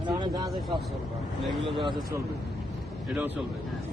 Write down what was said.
এগুলো যা আছে চলবে, এটাও চলবে।